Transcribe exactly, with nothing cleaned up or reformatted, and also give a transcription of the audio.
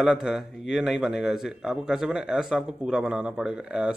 गलत है, ये नहीं बनेगा ऐसे। आपको कैसे बने, एस आपको पूरा बनाना पड़ेगा, एस।